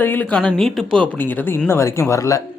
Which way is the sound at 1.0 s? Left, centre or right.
Left.